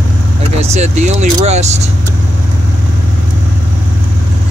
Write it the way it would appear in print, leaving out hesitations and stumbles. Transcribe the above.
Like I said, the only rust